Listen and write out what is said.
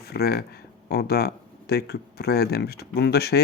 R, o da D küp R demiştik. Bunu da şeye